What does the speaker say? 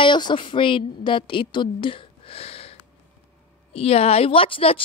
I was afraid that it would. Yeah, I watched that.